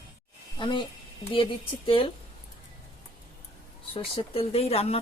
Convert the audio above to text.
আমি দিয়ে দিচ্ছি তেল, সর্ষের তেল দিয়েই রান্না।